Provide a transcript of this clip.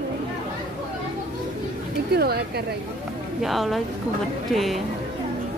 Iki lho akar iki. Ya Allah, iki gede.